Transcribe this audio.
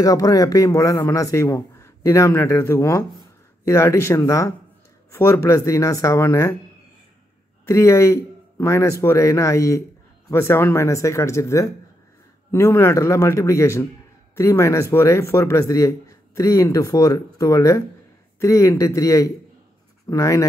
அதுக்கப்புறம் எப்பயும் போல் நம்ம என்ன செய்வோம்? டினாமினேட்டர் எடுத்துக்குவோம். இது அடிஷன் தான். 4 ப்ளஸ் 3னா 7, 3i minus 4ஐனா ஐ. அப்போ 7 மைனஸ் ஐ கிடச்சிடுது. நியூமினேட்டரில் multiplication, 3 minus 4i, 4 plus 3i, 3 into 4 12, 3 into 3i 9.